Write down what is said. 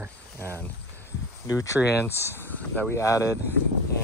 And nutrients that we added.